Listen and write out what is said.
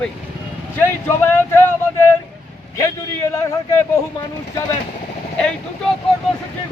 সেই জমায়েতে আমাদের খেজুরি এলাকাকে বহু মানুষ যাবেন। এই দুটো কর্মসূচি।